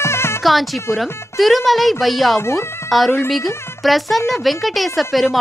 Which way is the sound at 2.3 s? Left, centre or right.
Left.